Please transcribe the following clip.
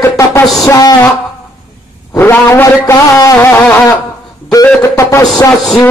तपस्या रावण का, देख तपस्या शिव।